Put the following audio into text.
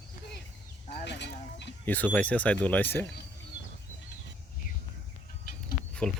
ইউসুফ আইছে, সাইদুল আইছে। ফুল।